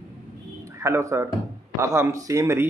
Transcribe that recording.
Hello sir, अब हम same.